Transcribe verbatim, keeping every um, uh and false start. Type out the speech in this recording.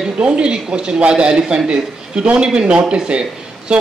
You don't really question why the elephant is. You don't even notice it. So.